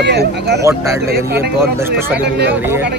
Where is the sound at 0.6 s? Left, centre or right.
Centre.